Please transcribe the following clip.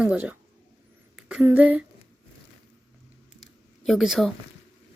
거죠. 근데 여기서.